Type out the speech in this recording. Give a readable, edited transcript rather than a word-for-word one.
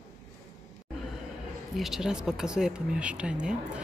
Jeszcze raz pokazuję pomieszczenie.